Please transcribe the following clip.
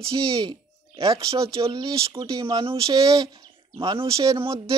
140 কোটি মানুষের মধ্যে।